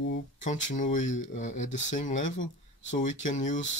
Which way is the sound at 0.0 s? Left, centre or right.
Left.